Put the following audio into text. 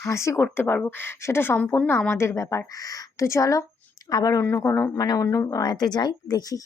হাসি করতে পারবো, সেটা সম্পূর্ণ আমাদের ব্যাপার। তো চলো আবার অন্য কোনো মানে অন্য এতে যাই, দেখি।